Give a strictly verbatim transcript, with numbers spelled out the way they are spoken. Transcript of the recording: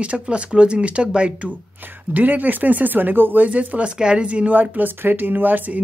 Stock plus closing stock by two. Direct expenses भनेको wages plus carriage inward plus freight inwards.